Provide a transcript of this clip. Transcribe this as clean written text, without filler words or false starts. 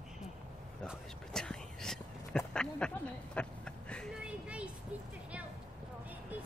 Oh, there's potatoes. No, it's very steep the hill.